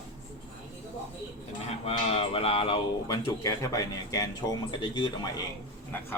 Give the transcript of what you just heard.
เห็นไหมฮะว่าเวลาเราบรรจุแก๊สเข้าไปเนี่ยแกนโช้คมันก็จะยืดออกมาเองนะครับ